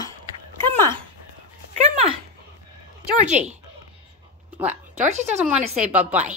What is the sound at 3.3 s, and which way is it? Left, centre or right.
Speech, right.